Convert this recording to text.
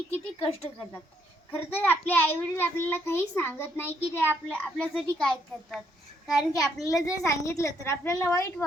किती कष्ट करतात. खरं तर आपले आईवडील आपल्याला काही सांगत नाही की ते आपल्यासाठी काय करतात, कारण की आपल्याला जर सांगितलं तर आपल्याला वाईट.